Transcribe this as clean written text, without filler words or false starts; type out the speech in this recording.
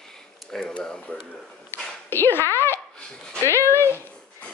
I ain't gonna lie, I'm burned up. You hot? Really?